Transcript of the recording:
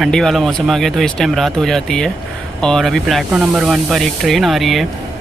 ठंडी वाला मौसम आ गया तो इस टाइम रात हो जाती है। और अभी प्लेटफॉर्म नंबर 1 पर एक ट्रेन आ रही है।